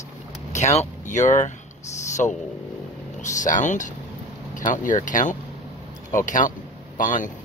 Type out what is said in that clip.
Count your soul sound? Count your count? Oh, Count Von.